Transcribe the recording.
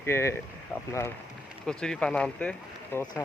আপনার কচুরি পানা আনতে। তো হচ্ছে।